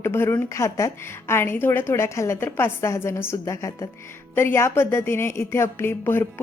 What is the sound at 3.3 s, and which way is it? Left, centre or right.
Speech, left.